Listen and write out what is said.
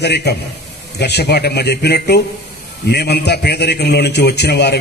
పేదరికం, గర్షపాటమ్మ చెప్పినట్టు మేమంతా పేదరికంలో నుంచి వచ్చిన వారు.